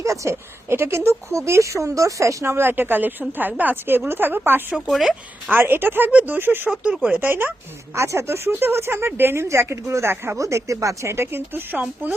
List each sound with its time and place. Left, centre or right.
0.0 s a woman's voice: right
4.9 s speech: centre
5.5 s a woman's voice: right
6.7 s speech: centre
7.9 s speech: right
10.4 s speech: right